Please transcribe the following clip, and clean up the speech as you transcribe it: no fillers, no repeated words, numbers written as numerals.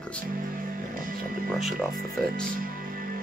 Because, you know, it's time to brush it off the face.